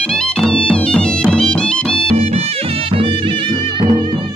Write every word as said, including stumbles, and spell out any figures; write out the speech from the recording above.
(no speech)